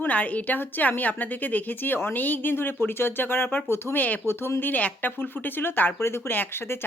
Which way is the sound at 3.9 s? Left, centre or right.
Left.